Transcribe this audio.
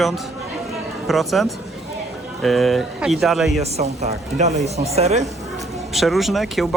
50%. I dalej są tak, i dalej są sery przeróżne, kiełbasy.